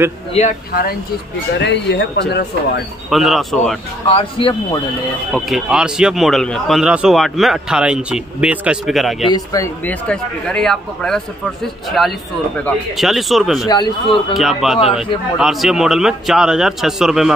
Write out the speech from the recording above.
ये 18 इंची स्पीकर है, ये है 1500 वाट। 1500 वाट। RCF model है। Okay, RCF model में 1500 वाट में 18 इंची बेस का स्पीकर आ गया। बेस का स्पीकर है, ये आपको पड़ेगा सिर्फ और सिर्फ 4600 रुपए का। 4600 रुपए में? 4600 रुपए। क्या बात है भाई, RCF model में 4600 रुपए में।